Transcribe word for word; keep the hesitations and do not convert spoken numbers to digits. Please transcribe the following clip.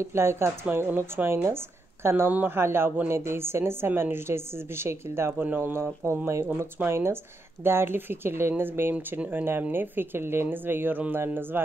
Like atmayı unutmayınız. Kanalıma hala abone değilseniz hemen ücretsiz bir şekilde abone olmayı unutmayınız. Değerli fikirleriniz benim için önemli. Fikirleriniz ve yorumlarınız var.